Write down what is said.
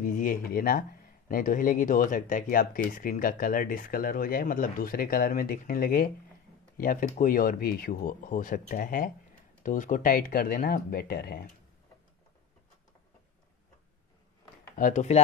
VGA हिले ना, नहीं तो हिलेगी तो हो सकता है कि आपके स्क्रीन का कलर डिसकलर हो जाए, मतलब दूसरे कलर में दिखने लगे, या फिर कोई और भी इशू हो सकता है, तो उसको टाइट कर देना बेटर है। तो फिलहाल।